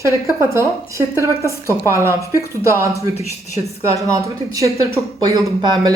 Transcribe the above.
Şöyle kapatalım. Diş etleri bak nasıl toparlanmış. Bir kutu daha antibiyotik işte diş eti sıkılaşan antibiyotik. Diş etleri çok bayıldım pembeleşti.